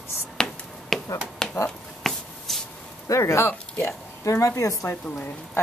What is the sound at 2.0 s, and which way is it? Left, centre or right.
Shuffle, centre.